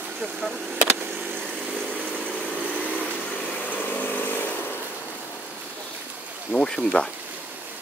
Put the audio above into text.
Ну, в общем, да.